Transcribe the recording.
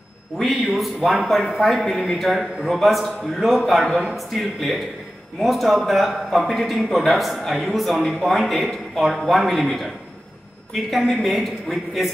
We use 1.5 millimeter robust low carbon steel plate. Most of the competing products are used only 0.8 or 1 millimeter. It can be made with